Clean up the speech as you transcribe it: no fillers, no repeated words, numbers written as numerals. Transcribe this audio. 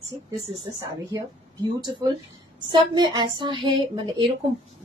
See, this is the saree here, beautiful. सब में ऐसा है, মানে এরকম।